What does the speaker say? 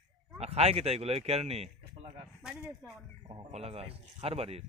আর খায় কিতা এগুলো? এই কেরনি? ও, কলা গাছ। কার বাড়ির?